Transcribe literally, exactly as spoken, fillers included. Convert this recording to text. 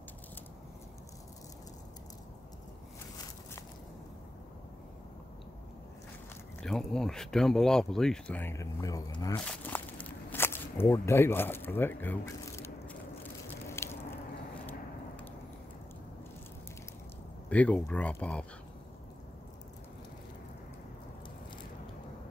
You don't want to stumble off of these things in the middle of the night. Or daylight for that goes. Big old drop-offs.